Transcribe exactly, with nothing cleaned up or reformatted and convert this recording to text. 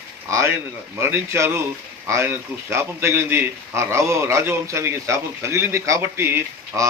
ఆయన మరణించారు. ఆయనకు శాపం తగిలింది. ఆ రావ రాజవంశానికి శాపం తగిలింది కాబట్టి ఆ.